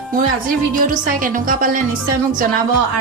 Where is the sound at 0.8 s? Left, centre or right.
Right.